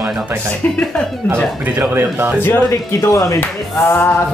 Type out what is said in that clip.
前の大会、デジラボでやった。デュアルデッキトーナメントです。あ。